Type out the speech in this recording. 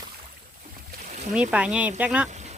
มีป่าใหญ่จักเนาะ